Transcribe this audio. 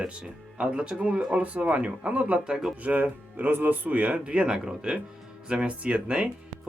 A dlaczego mówię o losowaniu? Ano dlatego, że rozlosuję dwie nagrody zamiast jednej.